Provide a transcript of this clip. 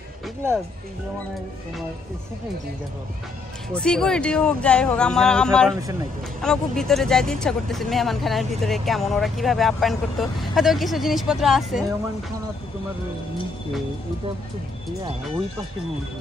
এগুলা এগুলো মানে তোমার সিকিউরিটি দেখো, সিকিউরিটি হোক যাই হোক, আমার আমার খুব ভিতরে যাইতে ইচ্ছা করতেছে, মেহমানখানার ভিতরে কেমন, ওরা কিভাবে আপ্যায়ন করতো, হয়তো কিছু জিনিসপত্র আছে। মেহমানখানা তো তোমার নিচে, এটা তো দেয়া ওই পাশে মেহমানখানা।